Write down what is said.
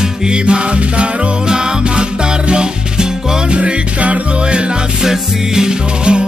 Y mandaron a matarlo con Ricardo el asesino.